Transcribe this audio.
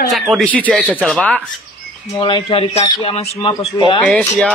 Cek kondisi jek jajal, Pak. Mulai dari kaki aman semua, bosku ya. Oke, siap.